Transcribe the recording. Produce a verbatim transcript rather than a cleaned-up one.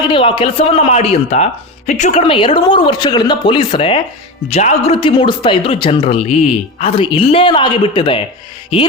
ನೀವು ಆ ಕೆಲಸವನ್ನ ಮಾಡಿ ಅಂತ ಹೆಚ್ಚು ಕಡಿಮೆ ಎರಡು ಮೂರು ವರ್ಷಗಳಿಂದ ಪೊಲೀಸರೇ ಜಾಗೃತಿ ಮೂಡಿಸ್ತಾ ಇದ್ರು ಜನರಲ್ಲಿ. ಆದ್ರೆ ಇಲ್ಲೇನಾಗಿ ಬಿಟ್ಟಿದೆ? ಈ.